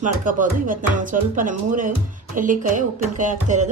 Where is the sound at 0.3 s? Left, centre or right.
Right.